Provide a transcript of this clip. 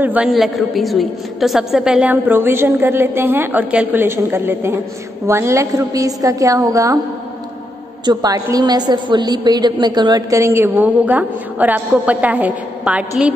1 lakh rupees हुई। तो सबसे पहले हम प्रोविज़न कर लेते हैं और कैलकुलेशन कर लेते हैं। 1 लाख रुपीज़ का क्या होगा, जो पार्टली में से fully paid up में कन्वर्ट करेंगे वो होगा। और आपको पता है पार्टली।